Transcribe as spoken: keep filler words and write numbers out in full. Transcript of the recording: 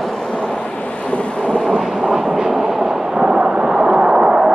(no speech)